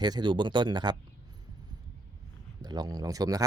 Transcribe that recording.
Test ให้ดูเบื้องต้นนะครับ เดี๋ยวลองชมนะครับ